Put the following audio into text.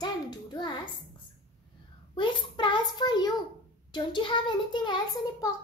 Time Doodoo asks, "Where's the prize for you? Don't you have anything else in your pocket?"